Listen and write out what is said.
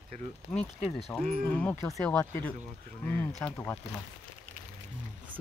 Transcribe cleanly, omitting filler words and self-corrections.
実切ってるでしょ。うん、もう去勢終わってる。うん、ちゃんと終わってます。